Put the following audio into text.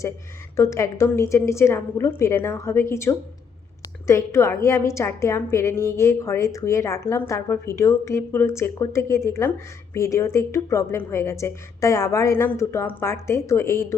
তো একদম নিচের নিচের আমগুলো পেরে নেওয়া হবে কিছু। তো একটু আগে আমি 4টে আম পেরে নিয়ে গিয়ে ঘরে ধুয়ে রাখলাম। তারপর ভিডিও ক্লিপগুলো চেক করতে গিয়ে দেখলাম ভিডিওতে একটু প্রবলেম হয়ে গেছে, তাই আবার এলাম দুটো আম পাড়তে। তো এই।